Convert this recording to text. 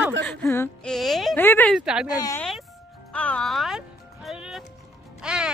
A नहीं start कर। S R।